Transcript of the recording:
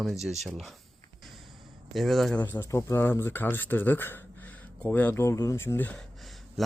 Edeceğiz inşallah. Evet arkadaşlar, toprağımızı karıştırdık. Kovaya doldurdum şimdi.